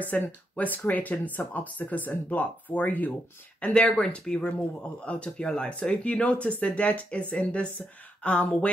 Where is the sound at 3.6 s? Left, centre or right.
Centre.